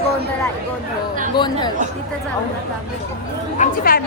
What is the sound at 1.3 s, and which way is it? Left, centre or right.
Speech, centre.